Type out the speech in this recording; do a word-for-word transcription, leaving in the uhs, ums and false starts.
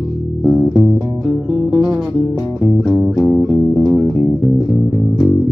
(no speech)